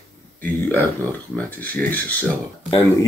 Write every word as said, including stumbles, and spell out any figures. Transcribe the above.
die u uitnodigt, maar het is Jezus zelf. En